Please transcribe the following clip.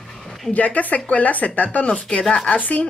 Ya que secó el acetato nos queda así.